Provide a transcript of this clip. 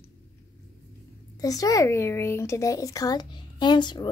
The story we are reading today is called Ants Rule.